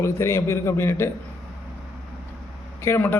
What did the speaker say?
உங்களுக்கு தெரியும் எப்படி இருக்குது அப்படின்ட்டு. கீழே மட்டும்.